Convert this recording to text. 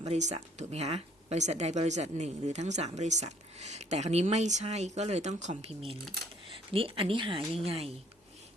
บริษัทถูกไหมคะ บริษัทใดบริษัทหนึ่งหรือทั้ง 3 บริษัท แต่คราวนี้ไม่ใช่ก็เลยต้อง complement นี้อันนี้หายังไง